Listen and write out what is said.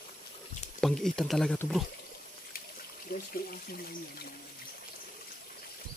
Panggiitan talaga to, bro. Guys, kung aso lang yan.